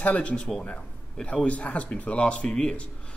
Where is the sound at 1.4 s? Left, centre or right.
Left.